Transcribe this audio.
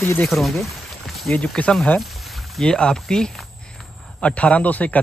ये देख रहे होंगे, ये जो किस्म है ये आपकी 18231।